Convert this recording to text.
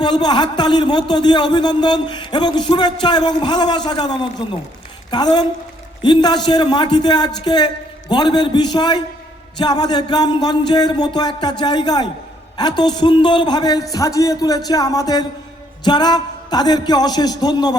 বলবো হাততালির মধ্য দিয়ে অভিনন্দন এবং শুভেচ্ছা এবং ভালোবাসা জানানোর জন্য। কারণ ইন্দাসের মাটিতে আজকে গর্বের বিষয় যে আমাদের গ্রামগঞ্জের মতো একটা জায়গায় এত সুন্দরভাবে সাজিয়ে তুলেছে আমাদের যারা, তাদেরকে অশেষ ধন্যবাদ।